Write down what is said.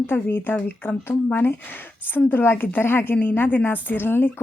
ವೇದ ವಿಕ್ರಮ್ ತುಂಬಾ ಸುಂದರವಾಗಿದ್ದಾರೆ. ಹಾಗೆ ನೀನಾದಿನ ಸೀರಿಯಲ್ನಲ್ಲಿ.